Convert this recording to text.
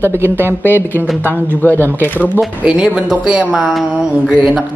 Kita bikin tempe, bikin kentang juga dan pakai kerupuk. Ini bentuknya emang nggak enak.